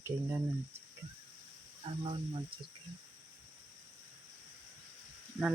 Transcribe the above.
இங்கே ஒன்று முளைச்சிருக்கு, அங்கே ஒன்று முளைச்சிருக்கு.